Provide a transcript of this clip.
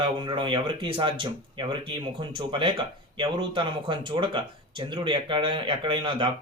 ఉండడం ఎవరికీ సాధ్యం? ఎవరికీ ముఖం చూపలేక, ఎవరూ తన ముఖం చూడక చంద్రుడు ఎక్కడైనా.